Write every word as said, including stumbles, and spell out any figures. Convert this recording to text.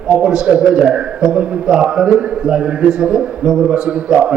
অপরিষ্কার হয়ে যায়, তখন কিন্তু আপনারই লাইবিলিটিস হবে, নগরবাসী কিন্তু আপনার।